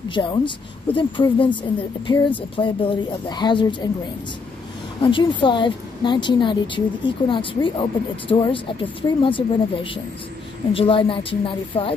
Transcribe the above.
Jones, with improvements in the appearance and playability of the hazards and greens. On June 5, 1992, the Equinox reopened its doors after 3 months of renovations. In July 1995,